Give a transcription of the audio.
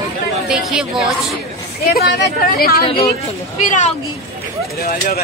देखिए वॉच। ये मैं थोड़ा खाऊंगी फिर आऊंगी।